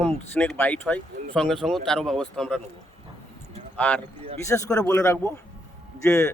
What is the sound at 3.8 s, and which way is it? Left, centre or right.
Speech, centre.